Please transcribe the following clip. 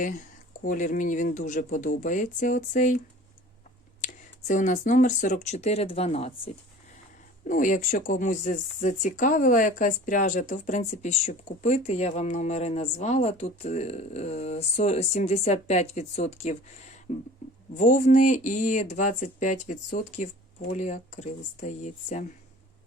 Колір мені він дуже подобається оцей. Це у нас номер 4412. Ну, якщо комусь зацікавила якась пряжа, то, в принципі, щоб купити, я вам номери назвала. Тут 75% вовни і 25% поліакрил, здається.